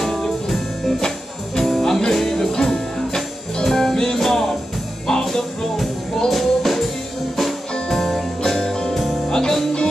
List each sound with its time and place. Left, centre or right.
0.0 s music: centre
7.9 s music: centre
8.9 s music: centre
9.3 s music: centre